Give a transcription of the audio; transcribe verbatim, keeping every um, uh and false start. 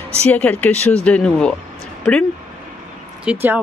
S'il y a quelque chose de nouveau. Plume, tu tiens.